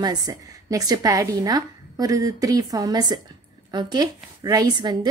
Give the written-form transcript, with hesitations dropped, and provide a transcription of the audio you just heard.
Next பேடினா ஒரு 3 farmers. Okay, rice வந்து.